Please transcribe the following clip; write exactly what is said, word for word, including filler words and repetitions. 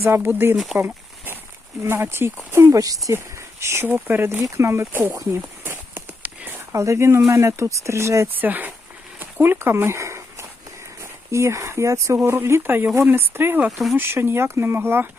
За будинком на тій клумбочці, що перед вікнами кухні. Але він у мене тут стрижеться кульками. І я цього літа його не стригла, тому що ніяк не могла.